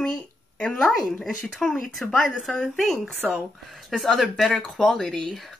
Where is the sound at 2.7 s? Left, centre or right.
Centre.